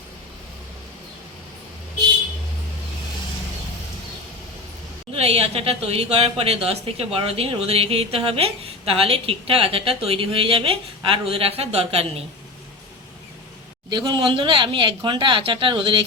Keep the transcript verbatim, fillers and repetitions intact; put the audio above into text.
বন্ধুরা, এই আচারটা তৈরি করার পরে দশ থেকে বারো দিন রোদে রেখে দিতে হবে, তাহলে ঠিকঠাক আচারটা তৈরি হয়ে যাবে, আর রোদে রাখার দরকার নেই। দেখুন বন্ধুরা, আমি এক ঘন্টা আচারটা রোদে রেখে